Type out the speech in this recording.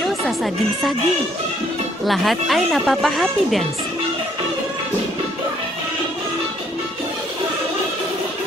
Sa saging-saging. Lahat ay napapa-happy dance.